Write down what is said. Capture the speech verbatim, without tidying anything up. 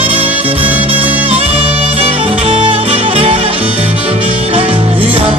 Η